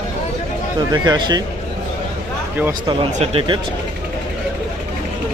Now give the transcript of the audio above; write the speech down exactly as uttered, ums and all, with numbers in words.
তো দেখে আসি কি অবস্থা লঞ্চের ডেকেট।